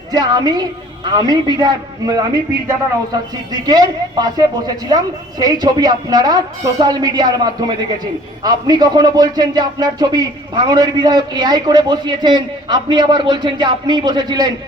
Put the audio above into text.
যে আমি পীরজাদা নওশাদ সিদ্দিকের পাশে বসেছিলাম, সেই ছবি আপনারা সোশ্যাল মিডিয়ার মাধ্যমে দেখেছেন। আপনি কখনো বলছেন যে আপনার ছবি ভাঙড়ের বিধায়ক এআই করে বসিয়েছেন, আপনি আবার বলছেন যে আপনিই বসেছিলেন।